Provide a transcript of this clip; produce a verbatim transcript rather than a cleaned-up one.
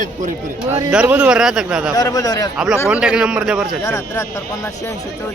पुरी पुरी. दर बुधवार राहतात का दादा? दर बुधवारी. आपला कॉन्टॅक्ट नंबर द्या बरं शेतकरी. त्र्याहत्तर पन्नास शहाऐंशी.